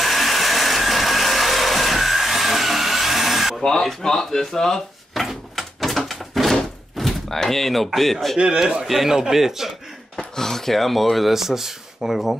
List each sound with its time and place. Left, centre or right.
0.0 s a sound: centre
3.6 s speech: centre
5.2 s a sound: centre
8.5 s a man's voice: centre
8.8 s speech: centre
10.3 s speech: centre